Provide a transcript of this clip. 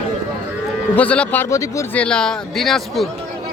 উপজেলা পার্বতীপুর, জেলা দিনাজপুর।